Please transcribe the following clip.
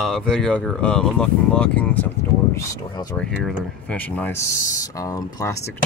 Video of your unlocking and locking. So the doors, door handles right here. They're finished in nice plastic.